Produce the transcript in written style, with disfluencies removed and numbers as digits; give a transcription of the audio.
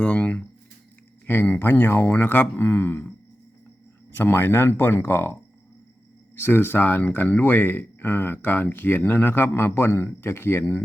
องแห่งพะเยานะครับ สมัยนั้นเปิ้นก็สื่อสารกั๋นด้วยก๋านเขียนนะครับ มาเปิ้นจะเขียน